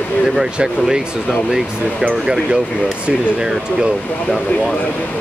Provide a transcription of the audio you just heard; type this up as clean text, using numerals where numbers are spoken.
They've already checked for leaks. There's no leaks. They've got to go from the suit engineer to go down the water.